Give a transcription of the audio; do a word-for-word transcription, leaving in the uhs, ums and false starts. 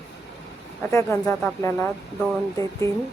त्या गंजात आपल्याला दोन ते तीन.